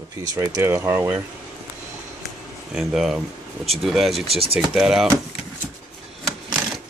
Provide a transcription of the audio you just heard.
The piece right there, the hardware. And what you do that is you just take that out.